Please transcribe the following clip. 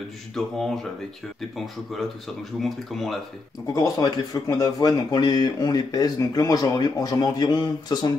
Du jus d'orange avec des pains au chocolat, tout ça. Donc je vais vous montrer comment on l'a fait. Donc on commence par mettre les flocons d'avoine, donc on les pèse. Donc là moi j'en mets environ 70